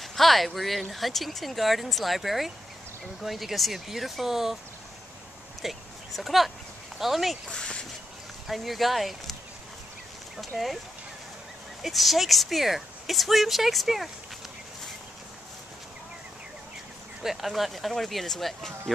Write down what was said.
Hi, we're in Huntington Gardens Library, and we're going to go see a beautiful thing. So come on, follow me. I'm your guide. Okay? It's Shakespeare. It's William Shakespeare. Wait, I don't want to be in his way.